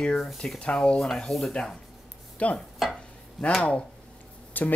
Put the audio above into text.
Here, take a towel and I hold it down. Done. Now, to